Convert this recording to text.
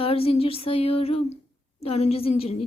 4 zincir sayıyorum. Dördüncü zincirin.